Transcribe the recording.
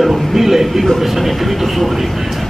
Los miles de libros que se han escrito sobre